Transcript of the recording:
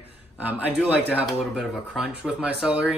I do like to have a little bit of a crunch with my celery.